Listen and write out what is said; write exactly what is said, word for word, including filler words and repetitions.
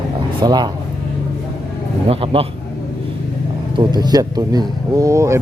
อ่าศาลา นี่เนาะครับเนาะ ตัวตะเคียนตัวนี้ โอ้